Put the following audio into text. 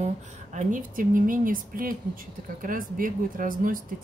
Они, тем не менее, сплетничают и как раз бегают, разносят эти.